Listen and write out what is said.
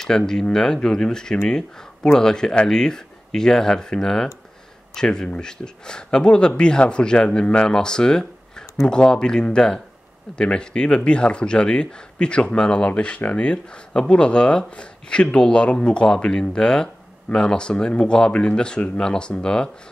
İşləndiyindən gördüyümüz kimi buradakı əlif yə hərfinə çevrilmişdir. Və burada bi hərfu cərinin mənası müqabilində deməkdir və bi hərfu cəri bir çox mənalarda işlənir və burada 2 dolların müqabilində mənasında, yəni müqabilində söz mənasında.